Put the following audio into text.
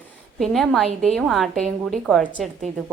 പിന്നെ മൈദയും ആട്ടയും കൂടി കുഴച്ചെടുത്ത്.